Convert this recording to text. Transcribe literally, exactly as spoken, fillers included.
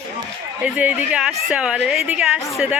এই যে এইদিকে আসছে আবার, এইদিকে আসছে। দেখ।